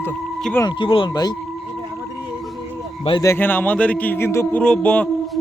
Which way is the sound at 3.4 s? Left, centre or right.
Left.